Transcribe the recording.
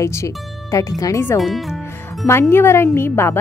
त्या ठिकाणी जाऊन मान्यवरांनी बाबा.